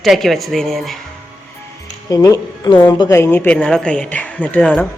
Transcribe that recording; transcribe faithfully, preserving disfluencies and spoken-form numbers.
ആക്കി വെച്ചതേന് ഞാൻ. ഇനി നോമ്പ് കഴിഞ്ഞ് പെരുന്നാളൊക്കെ കഴിയട്ടെ, എന്നിട്ട് വേണം.